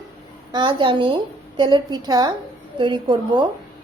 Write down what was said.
আজ আমি তেলের পিঠা তৈরি করব।